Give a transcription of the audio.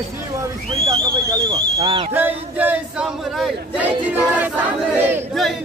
Office போயிட்டு அங்க போய் கழிவோம். Jai Jai samurai, Jai Jai samurai, Jai.